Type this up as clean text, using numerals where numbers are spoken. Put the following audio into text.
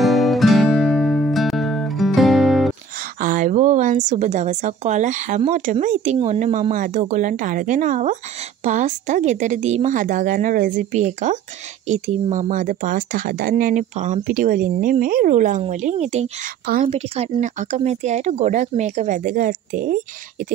ආයුබෝවන්, සුබ දවසක් ඔයාලා හැමෝටම. ඉතින් ඔන්න මම අද ඔයගොල්ලන්ට අරගෙන ආවා පාස්තා ගෙදරදීම හදාගන්න රෙසිපි එකක්. ඉතින් මම අද පාස්තා හදන්න යන්නේ පාන් පිටි වලින් නෙමෙයි, රුලන් වලින්. ඉතින් පාන් පිටි කන්න අකමැති අයට ගොඩක් මේක වැදගත් වෙයි. ඉතින්.